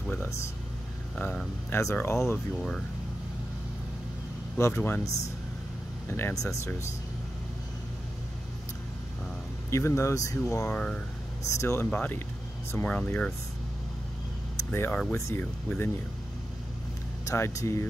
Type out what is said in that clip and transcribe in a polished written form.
With us, as are all of your loved ones and ancestors. Even those who are still embodied somewhere on the earth, they are with you, within you, tied to you.